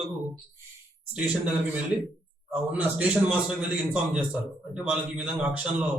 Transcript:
Station దగ్గరికి వెళ్ళి ఆ ఉన్న స్టేషన్ మాస్టర్కి వెళ్ళి ఇన్ఫార్మ్ చేస్తారు. అంటే వాళ్ళకి ఈ విధంగా ఆక్షన్లో.